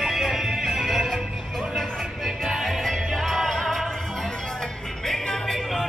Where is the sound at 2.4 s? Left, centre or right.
Centre.